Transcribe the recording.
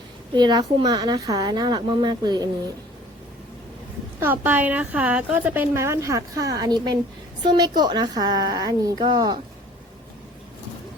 รีราคุมะนะคะ น่ารักมากๆเลยอันนี้ ต่อไปนะคะก็จะเป็นไม้บรรทัดค่ะ อันนี้เป็นซูเมโกะนะคะ อันนี้ก็